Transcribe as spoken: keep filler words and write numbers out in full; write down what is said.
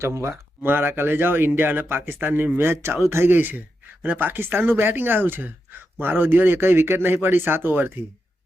જમવા. મારા કલેજાઓ, ઇન્ડિયા અને પાકિસ્તાનની મેચ ચાલુ થઈ ગઈ છે અને પાકિસ્તાનનું બેટિંગ આવ્યું છે. મારો દિયોર, એકય વિકેટ નહીં પડી સાત ઓવરથી.